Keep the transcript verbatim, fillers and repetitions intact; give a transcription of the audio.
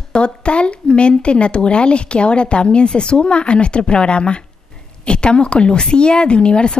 Totalmente naturales que ahora también se suma a nuestro programa. Estamos con Lucía de Universo.